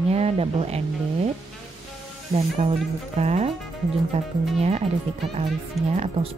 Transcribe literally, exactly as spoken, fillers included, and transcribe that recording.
Double ended, dan kalau dibuka ujung satunya ada sikat alisnya atau.